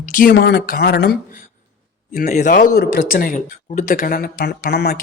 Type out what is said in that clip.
முக்கியமான காரணம் இந்த ஏதாவது ஒரு பிரச்சனைகள், கொடுத்த கடனை பணமாக.